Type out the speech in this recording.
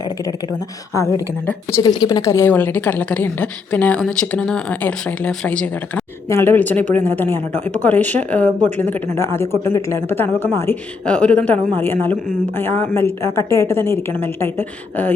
ഇടയ്ക്കിടെ ഇടയ്ക്കിടെ വന്ന് ആവി പിടിക്കുന്നുണ്ട്. ഉച്ചക്കലത്തേക്ക് പിന്നെ കറിയായി ഓൾറെഡി കടലക്കറിയുണ്ട്. പിന്നെ ഒന്ന് ചിക്കനൊന്ന് എയർ ഫ്രയറിൽ ഫ്രൈ ചെയ്തെടുക്കണം. ഞങ്ങളുടെ വെളിച്ചെണ്ണ ഇപ്പോഴും ഇങ്ങനെ തന്നെയാണ് കേട്ടോ. ഇപ്പോൾ കുറേശ്ശെ ബോട്ടിൽ നിന്ന് കിട്ടുന്നുണ്ട്. ആദ്യമൊക്കെ ഒട്ടും കിട്ടില്ലായിരുന്നു. ഇപ്പോൾ തണവൊക്കെ മാറി, ഒരുവിധം തണവ് മാറി. എന്നാലും ആ കട്ടയായിട്ട് തന്നെ ഇരിക്കണം, മെൽട്ടായിട്ട്.